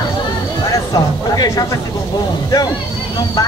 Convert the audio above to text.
Olha só, pra brincar com esse bumbum, Então, não.